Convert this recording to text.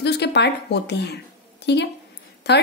तो उसके पार्ट होते हैं, ठीक है।